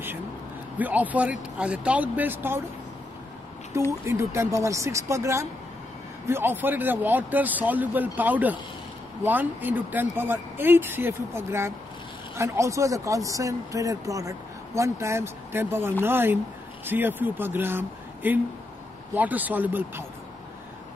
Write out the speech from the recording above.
We offer it as a talc-based powder, 2 into 10 power 6 per gram. We offer it as a water-soluble powder, 1 into 10 power 8 CFU per gram, and also as a concentrated product, 1 times 10 power 9 CFU per gram in water-soluble powder.